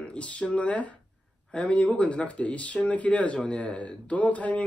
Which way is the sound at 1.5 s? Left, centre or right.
Left.